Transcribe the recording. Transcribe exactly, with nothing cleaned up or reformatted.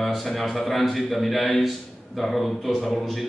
Senyals de trànsit, de miralls, de reductors de velocitat.